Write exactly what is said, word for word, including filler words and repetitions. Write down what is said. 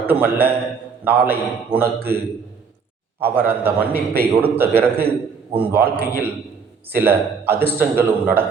மட்டுமல்ல, நாளை உனக்கு அவர் அந்த மன்னிப்பை கொடுத்த பிறகு உன் வாழ்க்கையில் சில அதிர்ஷ்டங்களும் நடக்கும்.